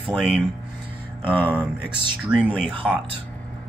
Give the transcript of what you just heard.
Flame, extremely hot.